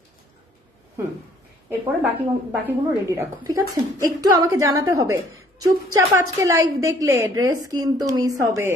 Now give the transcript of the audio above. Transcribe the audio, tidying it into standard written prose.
এরপরে বাকিগুলো রেডি রাখো, ঠিক আছে? একটু আমাকে জানাতে হবে। চুপচাপ আজকে লাইভ দেখলে ড্রেস কিন্তু মিস হবে।